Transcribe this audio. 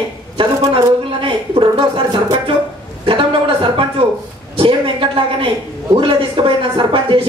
చదువుకున్న రోజుల్లోనే ఇప్పుడు రెండోసారి సర్పంచ్, గతంలో కూడా సర్పంచ్ సేమ్ వెంకట్లాగానే ఊర్లో తీసుకుపోయిన సర్పంచ్ చేసి.